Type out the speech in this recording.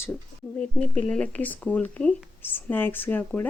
వీటిని పిల్లలకి స్కూల్కి స్నాక్స్గా కూడా.